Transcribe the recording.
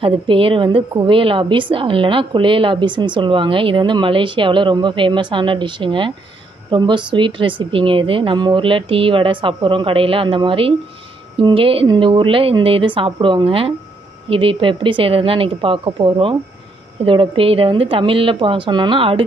அது பேர் வந்து குவே லாபிஸ் இல்லைனா குலே லாபிஸ்ன்னு சொல்லுவாங்க. இது வந்து மலேசியாவில் ரொம்ப ஃபேமஸான டிஷ்ஷுங்க. ரொம்ப ஸ்வீட் ரெசிபிங்க இது. நம்ம ஊரில் டீ வடை சாப்பிட்றோம் கடையில், அந்த மாதிரி இங்கே இந்த ஊரில் இந்த இது சாப்பிடுவாங்க. இது இப்போ எப்படி செய்கிறதுன்னு தான் இன்றைக்கி பார்க்க போகிறோம். இதை வந்து தமிழில் சொன்னோன்னா.